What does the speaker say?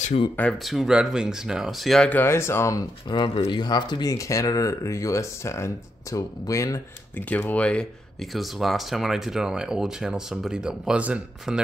I have two Red Wings now. So yeah, guys, remember, you have to be in Canada or US to win the giveaway, because last time when I did it on my old channel, somebody that wasn't from there.